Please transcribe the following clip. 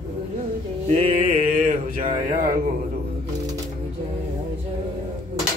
देव जय गुरु.